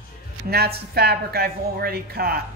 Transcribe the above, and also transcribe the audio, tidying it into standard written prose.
And that's the fabric I've already cut.